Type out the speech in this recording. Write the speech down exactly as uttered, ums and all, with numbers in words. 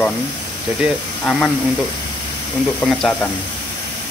Jadi aman untuk untuk pengecatan.